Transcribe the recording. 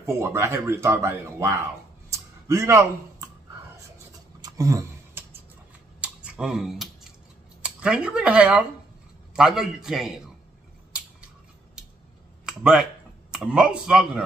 Before, but I haven't really thought about it in a while. Do you know? Can you really have? I know you can. But most Southerners